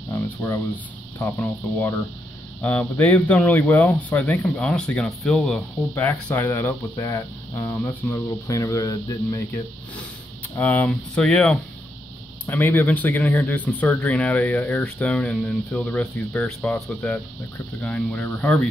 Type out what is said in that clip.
It's where I was topping off the water. But they have done really well, so I think I'm honestly going to fill the whole back side of that up with that. That's another little plant over there that didn't make it. So yeah, I maybe eventually get in here and do some surgery and add a air stone and fill the rest of these bare spots with that Cryptogyne, whatever, however you